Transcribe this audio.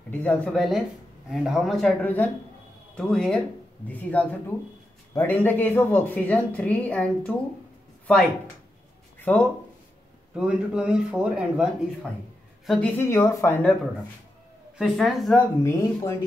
It is also balanced. And how much hydrogen? 2 here. This is also 2. But in the case of oxygen, 3 and 2, 5. So 2 into 2 means 4 and 1 is 5. So this is your final product. So students, the main point